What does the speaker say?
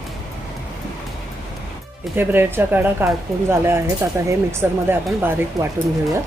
इथे ब्रेडच्या कडा कापून झाल्या आहेत. आता हे मिक्सरमध्ये आपण बारीक वाटून घेऊया.